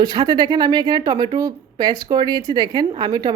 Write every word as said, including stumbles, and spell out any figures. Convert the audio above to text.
তো সাথে দেখেন আমি এখানে টমেটো পেস্ট করে নিয়েছি। দেখেন আমি।